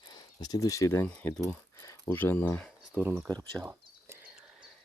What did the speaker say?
На слідуючий день йду вже на сторону Карапчава.